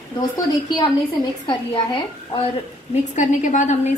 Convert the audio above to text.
दोस्तों देखिए, हमने इसे मिक्स कर लिया है और मिक्स करने के बाद हमने